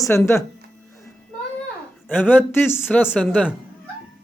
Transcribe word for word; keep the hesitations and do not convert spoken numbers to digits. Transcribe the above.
Sende. Bana. Evet, sıra sende.